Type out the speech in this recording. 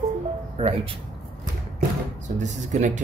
Right, so this is connected.